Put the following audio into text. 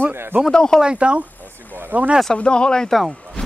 Vamos dar um rolê então? Vamos embora. Vamos nessa, vamos dar um rolê então.